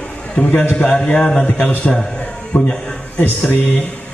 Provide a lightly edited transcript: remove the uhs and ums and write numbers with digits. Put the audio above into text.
Demikian juga Arya, nanti kalau sudah punya istri.